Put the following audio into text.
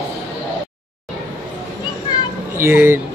ये।